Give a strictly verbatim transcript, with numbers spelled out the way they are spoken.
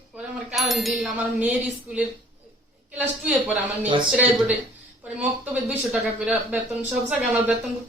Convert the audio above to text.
পরে আমার current bill, আমার মেয়ের স্কুলের ক্লাস টু এ পরে আমার মেয়ে Class two প্রাইভেটে, পরে মক্তবে দুইশো টাকা করে বেতন, সব জায়গায় আমার বেতন।